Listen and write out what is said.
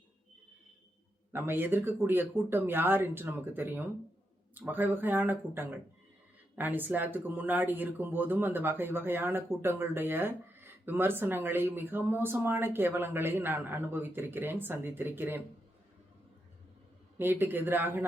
நம்ம எதிர்க்கக்கூடிய கூட்டம் யார் என்று நமக்கு தெரியும். வகை வகையான கூட்டங்கள். நான் இஸ்லாத்துக்கு முன்னாடி இருக்கும்போதும் அந்த வகை வகையான கூட்டங்களுடைய விமர்சனங்களை, மிக மோசமான கேவலங்களை நான் அனுபவித்திருக்கிறேன், சந்தித்திருக்கிறேன். நீட்டுக்கு எதிராக.